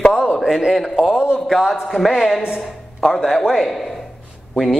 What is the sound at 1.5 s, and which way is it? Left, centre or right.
A man's voice, centre.